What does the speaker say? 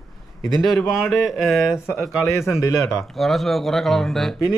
ഇതിന്റെ ഒരുപാട് കളേഴ്സ് ഉണ്ട് ഇല്ലേ ചേട്ടാ? കുറെ കളറുണ്ട്. പിന്നെ.